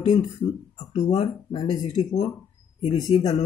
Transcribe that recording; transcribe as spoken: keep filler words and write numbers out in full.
Fourteenth October nineteen sixty four he received the.